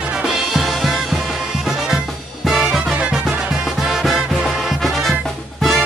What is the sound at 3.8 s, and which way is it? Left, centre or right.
Music, centre.